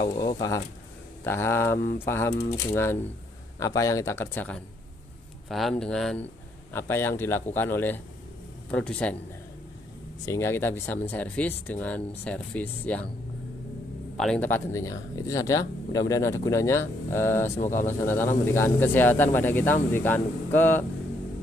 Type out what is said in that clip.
Oh, paham. Paham dengan apa yang kita kerjakan, paham dengan apa yang dilakukan oleh produsen, sehingga kita bisa menservis dengan servis yang paling tepat tentunya. Itu saja, mudah-mudahan ada gunanya. Semoga Allah SWT memberikan kesehatan pada kita, memberikan.